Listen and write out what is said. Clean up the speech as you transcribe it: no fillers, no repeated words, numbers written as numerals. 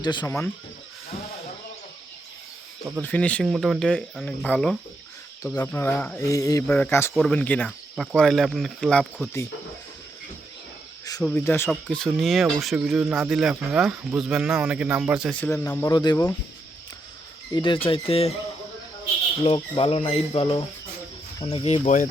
সমান। তাদের ফিনিশিং মোটামুটি অনেক ভালো। তবে আপনারা এইভাবে কাজ করবেন কিনা বা করাইলে আপনার লাভ ক্ষতি সুবিধা সব কিছু নিয়ে অবশ্যই ভিডিও না দিলে আপনারা বুঝবেন না। অনেকে নাম্বার চাইছিলেন, নাম্বারও দেব। ইটের চাইতে লোক ভালো না ইট ভালো, অনেকেই ভয়ে।